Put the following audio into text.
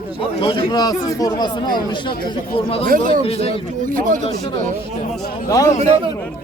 Çocuk rahatsız formasını almışlar. Çocuk formadan dolayı krize girmiş. Kim acımış? Tamam.